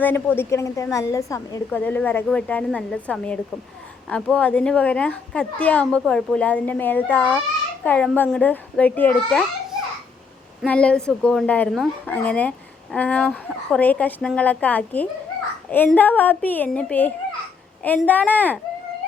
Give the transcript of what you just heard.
തന്നെ പൊതിക്കണമെങ്കിൽ തന്നെ നല്ല സമയമെടുക്കും. അതേപോലെ വിറക് വെട്ടാനും നല്ല സമയമെടുക്കും. അപ്പോൾ അതിന് പകരം കത്തിയാകുമ്പോൾ കുഴപ്പമില്ല, അതിന്റെ മേലത്തെ ആ കഴമ്പ് അങ്ങോട്ട് വെട്ടിയെടുക്കാൻ നല്ല സുഖമുണ്ടായിരുന്നു. അങ്ങനെ കുറേ കഷ്ണങ്ങളൊക്കെ ആക്കി. എന്താ വാപ്പി എന്നെ എന്താണ്?